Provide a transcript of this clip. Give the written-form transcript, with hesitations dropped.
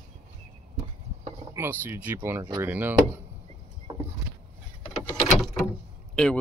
Most of you Jeep owners already know. It